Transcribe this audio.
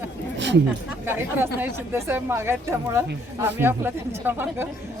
काही त्रास नाही, शिंदेसाहेब माग आहेत, त्यामुळं आम्ही आपला त्यांच्या मागं.